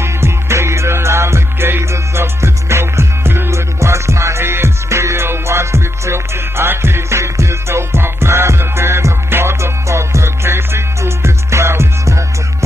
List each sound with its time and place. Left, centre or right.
0.0 s music: right